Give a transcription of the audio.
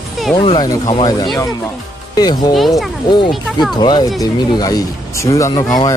本来の構えである。兵法を大きく捉えてみるがいい。中段の構え。